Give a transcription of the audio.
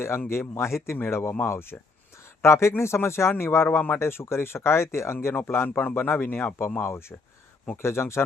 તે અંગે માહિતી મેળવવામાં આવશે. ટ્રાફિકની સમસ્યા નિવારવા માટે શું કરી શકાય તે અંગેનો પ્લાન પણ બનાવીને આપવામાં આવશે. મુખ્ય જંકશન.